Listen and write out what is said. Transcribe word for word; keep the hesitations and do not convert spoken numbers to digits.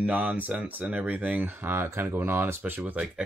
nonsense and everything uh, kind of going on, especially with like